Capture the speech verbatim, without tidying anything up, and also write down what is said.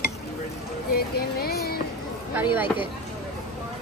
Digging in. How do you like it?